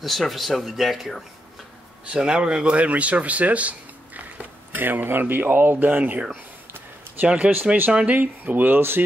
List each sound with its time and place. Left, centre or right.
0.0 s speech: centre
2.0 s speech: centre; by 6.2 s right
7.2 s speech: right
8.2 s speech: right